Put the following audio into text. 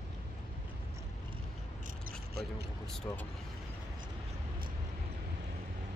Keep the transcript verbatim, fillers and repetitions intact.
Так что пойдем в другую сторону.